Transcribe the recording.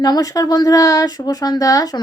নমস্কার বন্ধুরা, শুভ সন্ধ্যা।